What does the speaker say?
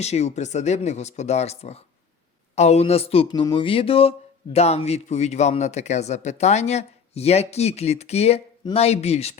У присадибних господарствах. А у наступному відео дам відповідь вам на таке запитання, які клітки найбільш